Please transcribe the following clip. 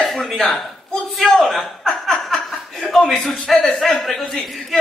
È fulminata, funziona! Oh, mi succede sempre così. Io